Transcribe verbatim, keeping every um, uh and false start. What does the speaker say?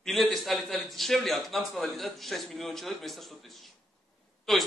Билеты стали, стали дешевле, а к нам стало летать шесть миллионов человек вместо ста тысяч. То есть